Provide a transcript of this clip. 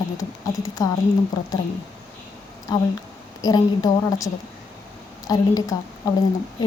പറഞ്ഞതും അതിഥി കാറിൽ നിന്നും പുറത്തിറങ്ങി. അവൾ ഇറങ്ങി ഡോർ അടച്ചതും അരുണിന്റെ കാർ അവിടെ നിന്നും.